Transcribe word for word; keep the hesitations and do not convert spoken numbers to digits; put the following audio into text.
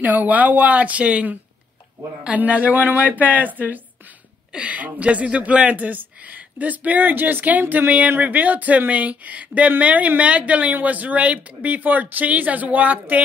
You know, while watching another one of my pastors, Jesse Duplantis, the Spirit just came to me and revealed to me that Mary Magdalene was raped before Jesus walked in.